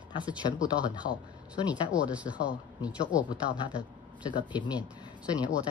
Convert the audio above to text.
它是全部都很厚，所以你在握的时候，你就握不到它的这个平面，所以你握在。